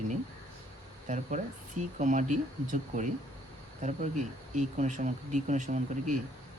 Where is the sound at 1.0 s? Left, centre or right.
Right.